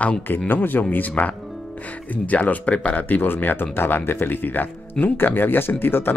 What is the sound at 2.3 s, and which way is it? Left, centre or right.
Speech, left.